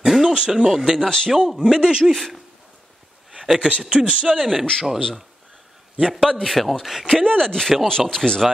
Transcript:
Non seulement des nations, mais des Juifs. Et que c'est une seule et même chose. Il n'y a pas de différence. Quelle est la différence entre Israël?